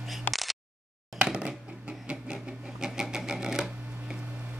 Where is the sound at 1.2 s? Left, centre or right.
Centre.